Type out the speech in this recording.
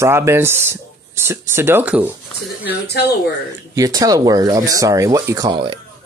Robin's Sudoku. No, teleword. Your teleword, I'm sorry, what you call it.